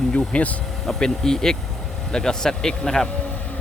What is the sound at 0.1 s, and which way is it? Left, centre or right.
Speech, left.